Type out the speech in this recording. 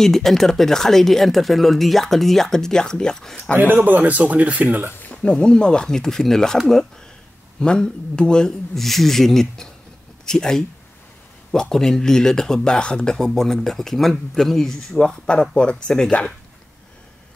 Di interpréter, xale yi di interpréter loolu, di yàq, di yàq, di yàq, di yàq. Mais da nga bëgg wax ne Sonko nitu fitna la. Non, mënuma wax nitu fitna la. Xam nga, man duma juger nit ci ay wax ko ne lii la, dafa baax ak dafa bon ak dafa kii. Man damay wax par rapport ak Sénégal.